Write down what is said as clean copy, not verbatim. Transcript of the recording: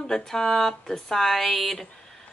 The top, the side.